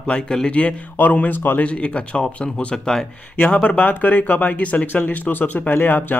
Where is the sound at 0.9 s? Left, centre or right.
Left.